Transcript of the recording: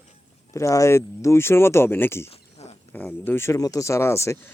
প্রায় 200-র মতো হবে নাকি? হ্যাঁ, 200-র মতো চারা আছে।